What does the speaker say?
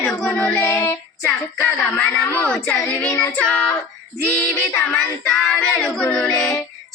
వెలుగునులే. చక్కగా మనము చదివినచో జీవితమంతా వెలుగునులే.